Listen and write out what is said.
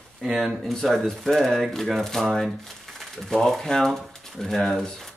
And inside this bag, you're going to find the ball count. It has